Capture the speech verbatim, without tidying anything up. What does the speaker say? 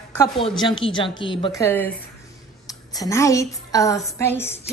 Couple junkie junkie because tonight, uh, Space